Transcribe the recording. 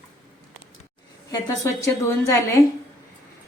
हे आता स्वच्छ धुवून झाले.